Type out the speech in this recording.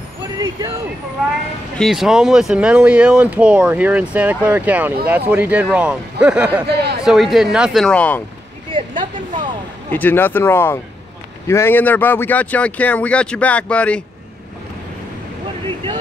What did he do? He's homeless and mentally ill and poor here in Santa Clara County. That's what he did wrong. So he did nothing wrong. He did nothing wrong. He did nothing wrong. You hang in there, bud. We got you on camera. We got your back, buddy. What did he do?